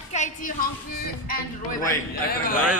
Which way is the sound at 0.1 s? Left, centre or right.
Left.